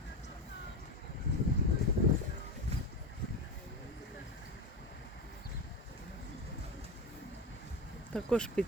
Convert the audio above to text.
Також під